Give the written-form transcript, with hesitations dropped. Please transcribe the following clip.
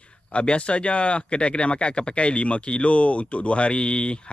Biasanya kedai-kedai makan akan pakai 5 kilo untuk 2 hari.